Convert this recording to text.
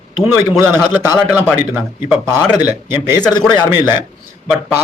தூங்க வைக்கும்போது அந்த காலத்துல தாலாட்டெல்லாம் பாடிட்டு இருந்தாங்க. இப்ப பாடுறது இல்ல, ஏன் பேசுறது கூட யாருமே இல்ல. பட்.